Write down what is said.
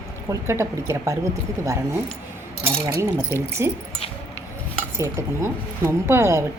கொழுக்கட்டை பிடிக்கிற பருவத்துக்கு இது வரணும். அது வரையும் நம்ம தெளித்து சேர்த்துக்கணும். ரொம்ப.